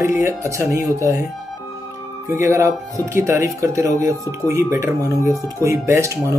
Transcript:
लिए अच्छा नहीं होता है, क्योंकि अगर आप खुद की तारीफ करते रहोगे, खुद को ही बेटर मानोगे, खुद को ही बेस्ट मानोगे।